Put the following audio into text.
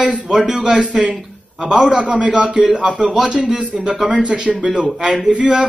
Guys, what do you guys think about Akame ga Kill after watching this in the comment section below? And if you have